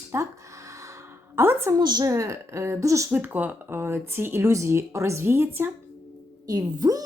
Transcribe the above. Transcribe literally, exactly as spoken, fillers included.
Так? Але це може е, дуже швидко е, ці ілюзії розвіяться, і ви.